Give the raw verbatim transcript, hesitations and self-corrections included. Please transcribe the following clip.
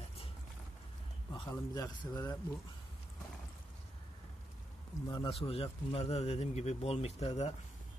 Evet. Bakalım bir dahaki sefere bu bunlar nasıl olacak? Bunlar da dediğim gibi bol miktarda.